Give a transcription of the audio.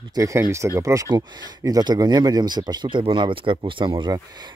tej chemii z tego proszku i dlatego nie będziemy sypać tutaj, bo nawet kapusta może